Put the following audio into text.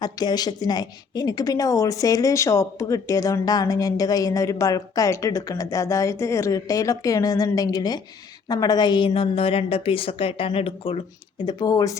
അത്യാവശ്യത്തിനായി. എനിക്ക് പിന്നെ wholesale shop കിട്ടിയതുകൊണ്ടാണ് ഞാൻ എന്റെ കയ്യിൽ നിന്ന് ഒരു ബൾക്കായിട്ട് എടുക്കുന്നത്. അതായത് റീറ്റെയിലൊക്കെ ആണെന്നുണ്ടെങ്കിൽ നമ്മുടെ കയ്യിൽ നിന്ന് ഒന്നോ രണ്ടോ പീസൊക്കെ ആയിട്ടാണ് എടുക്കുകയുള്ളൂ. ഇതിപ്പോൾ ഹോൾസെയിൽ.